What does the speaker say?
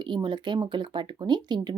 ఈ ములక్కాయ ముక్కలకు పట్టుకుని తింటున్నారు.